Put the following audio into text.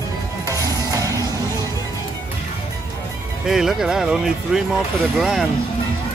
Hey, look at that. Only 3 more for the grand.